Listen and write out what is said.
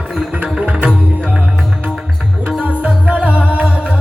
देखोनिया. उठा सकळा.